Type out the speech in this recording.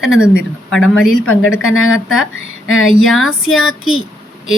തന്നെ നിന്നിരുന്നു. വടംവലിയിൽ പങ്കെടുക്കാനാകാത്ത യാസ്യാക്കി.